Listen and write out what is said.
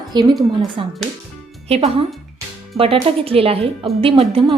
हे मी तुम्हाला सांगते. हे पहा, बटाटा घेतलेला आहे, अगदी मध्यम.